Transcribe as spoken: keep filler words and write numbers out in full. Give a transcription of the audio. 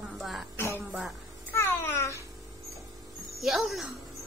Lomba, lomba. Kalah. Ya Allah.